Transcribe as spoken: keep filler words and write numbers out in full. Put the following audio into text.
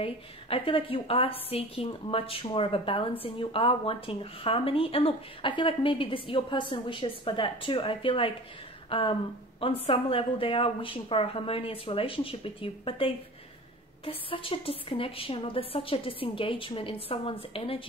I feel like you are seeking much more of a balance and you are wanting harmony. And look, I feel like maybe this your person wishes for that too. I feel like um, on some level they are wishing for a harmonious relationship with you, but they've there's such a disconnection or there's such a disengagement in someone's energy.